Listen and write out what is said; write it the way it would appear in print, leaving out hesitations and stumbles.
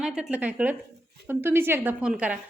नाही त्यातलं काय कळत, पण तुम्हीच एकदा फोन करा.